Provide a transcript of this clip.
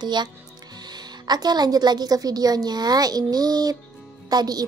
Ya. Oke, lanjut lagi ke videonya. Ini tadi.